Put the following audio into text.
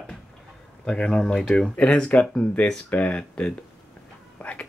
Like I normally do. It has gotten this bad that like